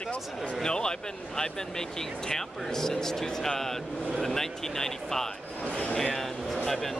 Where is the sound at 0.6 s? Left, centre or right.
Centre.